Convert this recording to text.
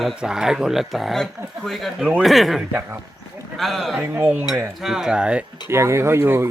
ละสายคนละสาย คุยกัน รู้รู้จักครับ เออ ไม่งงเลย ใช่ สายอย่างนี้เขาอยู่